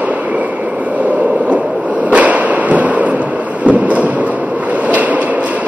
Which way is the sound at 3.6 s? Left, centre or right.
Right.